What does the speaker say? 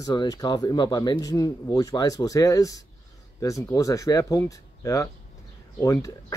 Sondern ich kaufe immer bei Menschen, wo ich weiß, wo es her ist. Das ist ein großer Schwerpunkt. Ja. Und